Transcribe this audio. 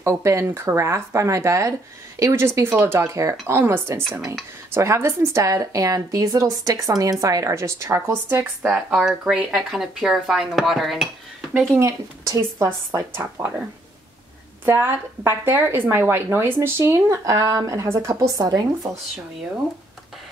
Open carafe by my bed, it would just be full of dog hair almost instantly. So I have this instead, and these little sticks on the inside are just charcoal sticks that are great at kind of purifying the water and making it taste less like tap water. That back there is my white noise machine, and has a couple settings. I'll show you.